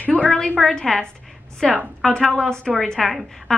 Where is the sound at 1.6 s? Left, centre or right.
Right.